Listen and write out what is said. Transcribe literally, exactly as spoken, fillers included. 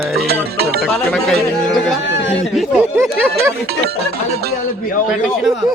പെടക്കണ കരിമീനാണ്.